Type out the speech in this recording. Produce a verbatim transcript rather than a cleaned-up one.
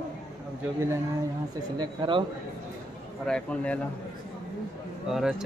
अब जो भी लेना है यहाँ से सिलेक्ट करो और आईफोन ले लो। और।